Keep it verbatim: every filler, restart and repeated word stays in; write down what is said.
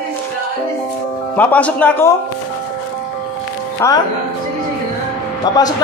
Mapasok na ako? Ha? Mapasok na.